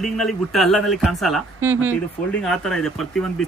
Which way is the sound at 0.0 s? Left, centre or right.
Centre.